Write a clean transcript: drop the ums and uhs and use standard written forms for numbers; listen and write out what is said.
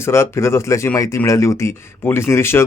परिसरात फिरत असल्याची माहिती मिळाली होती. पोलीस निरीक्षक.